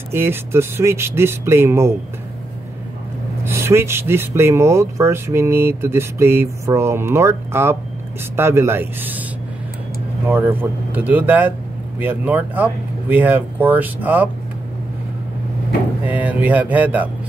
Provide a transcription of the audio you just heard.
Is to switch display mode. Switch display mode. First, we need to display from north up, stabilize. In order to do that, we have north up, we have course up, and we have head up.